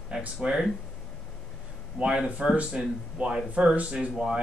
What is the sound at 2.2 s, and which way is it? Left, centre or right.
A man's voice, right.